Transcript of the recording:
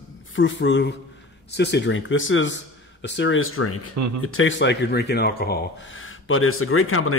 Frou-frou sissy drink. This is a serious drink. It tastes like you're drinking alcohol, but it's a great combination.